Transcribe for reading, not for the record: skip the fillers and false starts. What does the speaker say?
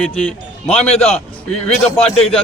మా మీద వివిధ పార్టీకి.